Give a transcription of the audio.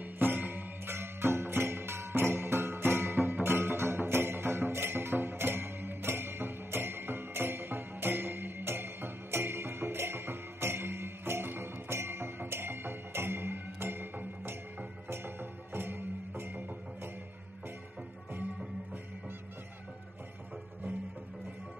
(no speech)